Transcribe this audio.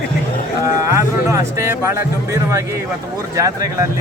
ಆದ್ರೂ ಅಷ್ಟೇ ಭಾಳ ಗಂಭೀರವಾಗಿ ಇವತ್ತು ಊರ ಜಾತ್ರೆಗಳಲ್ಲಿ.